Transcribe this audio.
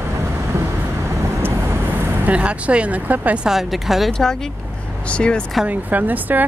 And actually in the clip I saw of Dakota jogging, she was coming from this direction.